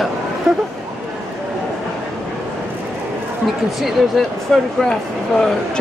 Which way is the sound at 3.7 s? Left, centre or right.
Centre.